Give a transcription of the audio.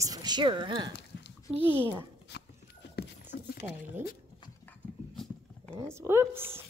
For sure, huh? Yeah. This is Bailey. That's, whoops.